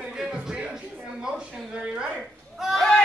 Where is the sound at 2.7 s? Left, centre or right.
Centre.